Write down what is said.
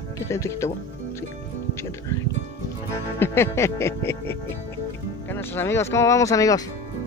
¿Qué te quitó? Sí, chécate. Acá nuestros amigos, ¿cómo vamos, amigos?